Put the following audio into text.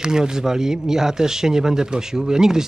Się nie odzywali, ja też się nie będę prosił. Ja nigdy